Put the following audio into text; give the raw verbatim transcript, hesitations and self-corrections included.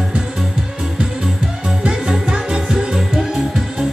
난 성장할 수 있게.